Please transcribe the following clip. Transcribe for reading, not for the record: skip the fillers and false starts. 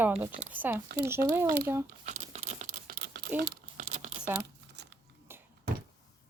Рядочок. Все, підживила я. І все.